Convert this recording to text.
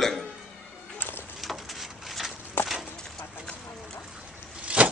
Leŋ.